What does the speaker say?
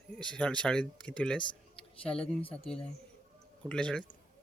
शाळेत कितवीला आहेस? शाळेत मी सातवीला आहे. कुठल्या शाळेत?